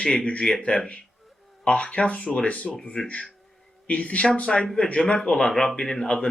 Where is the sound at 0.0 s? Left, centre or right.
Left.